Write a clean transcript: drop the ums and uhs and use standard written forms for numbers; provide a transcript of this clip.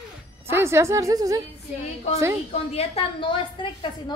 Sí, sí hace ejercicio, sí. Sí, y con dieta no estricta, sino